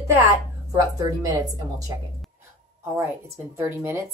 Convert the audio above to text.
That for about 30 minutes and we'll check it. All right, it's been 30 minutes.